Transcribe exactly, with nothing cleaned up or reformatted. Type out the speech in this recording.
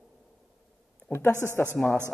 Und das ist das Maß.